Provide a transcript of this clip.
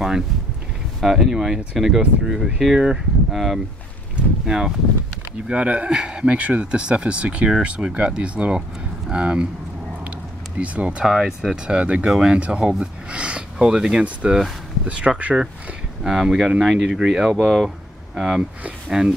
Barn. Anyway, it's going to go through here. Now, you've got to make sure that this stuff is secure. So we've got these little ties that go in to hold it against the structure. We got a 90-degree elbow, and